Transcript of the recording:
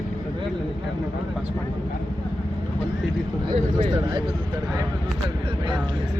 ಅಂತೇಳಿ ನನ್ನ ಕ್ಯಾಬಿನೆಟಲ್ಲಿ ಪಾಸ್ ಮಾಡಿದ್ದೀವಿ. 1 kg.